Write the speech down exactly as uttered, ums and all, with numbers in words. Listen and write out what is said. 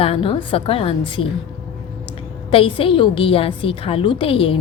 दान सकळांसी. तैसे योगियासी खालुते येणे.